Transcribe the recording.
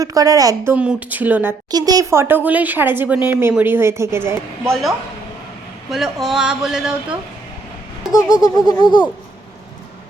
করার একদম মুড ছিল না, কিন্তু এই ফটোগুলোই সারা জীবনের মেমোরি হয়ে থেকে যায়। বলো বলো, অ আ বলে দাও তো। বুগু বুগু বুগু বুগু।